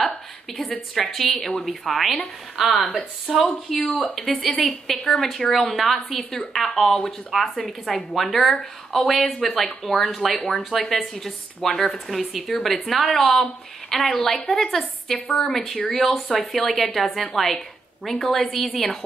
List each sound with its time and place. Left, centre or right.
0.0 s a woman's voice: centre
2.6 s speech: centre
3.7 s a woman's voice: centre
15.1 s a woman's voice: left
15.4 s a woman's voice: centre